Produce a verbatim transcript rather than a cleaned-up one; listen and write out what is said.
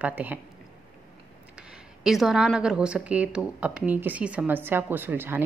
पाते हैं। इस दौरान अगर हो सके तो अपनी किसी समस्या को सुलझाने।